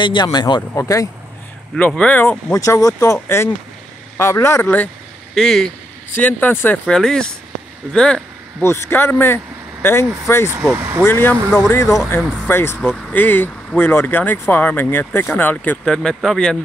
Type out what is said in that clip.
Mejor, ¿ok? Los veo, mucho gusto en hablarle y siéntanse feliz de buscarme en Facebook, William Lobrido en Facebook y Will Organic Farm en este canal que usted me está viendo.